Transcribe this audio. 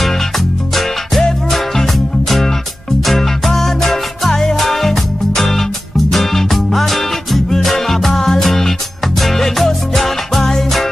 Everything gone up sky high, and the people them a ball, they just can't buy.